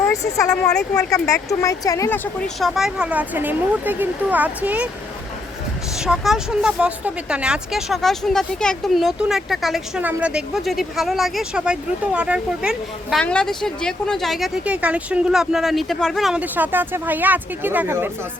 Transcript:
আসসালামু আলাইকুম, welcome back to my channel. আশা করি সবাই ভালো আছেন। এই মুহূর্তে কিন্তু আছি সকাল সন্ধ্যা বস্ত্রবিতানে। আজকে সকাল সন্ধ্যা থেকে একদম নতুন একটা কালেকশন আমরা দেখব। যদি ভালো লাগে সবাই দ্রুত অর্ডার করবেন। বাংলাদেশের যে কোনো জায়গা থেকে এই কালেকশনগুলো আপনারা নিতে পারবেন। আমাদের সাথে আছে ভাইয়া। আজকে কি দেখাবেন?